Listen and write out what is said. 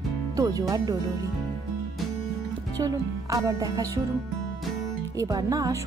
তোজো আর ডোডোরই। চলুন আবার দেখা শুরু। এবার না।